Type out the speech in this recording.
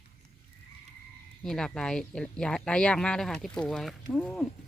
มีหลากหลายหลายอย่างมากเลยค่ะ ที่ปลูกไว้นู่น